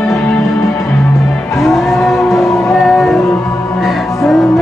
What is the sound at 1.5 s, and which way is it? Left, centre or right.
Music, centre.